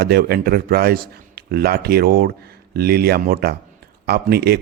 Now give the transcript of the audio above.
Mahadev enterprise, લાઠી road, Lilia મોટા. આપની એક.